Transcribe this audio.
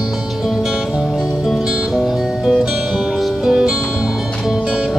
That's pretty small. I'll try.